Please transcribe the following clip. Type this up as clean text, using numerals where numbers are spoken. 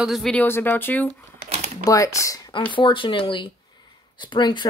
This video is about you, but unfortunately, Springtrap.